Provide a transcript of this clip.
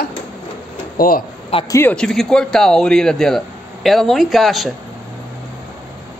Ó, aqui eu tive que cortar a orelha dela. Ela não encaixa.